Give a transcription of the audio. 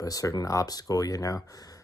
a certain obstacle, you know.